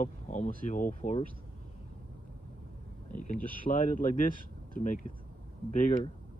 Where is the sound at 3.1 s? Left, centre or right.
Left.